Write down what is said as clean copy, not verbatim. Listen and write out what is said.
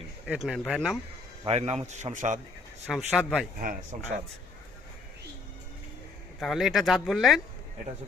89। ভাইয়ের নাম? ভাইয়ের নাম হচ্ছে শামসাদ। শামসাদ ভাই। হ্যাঁ, শামসাদ। তাহলে এটা জাত বললেন? এটা হচ্ছে।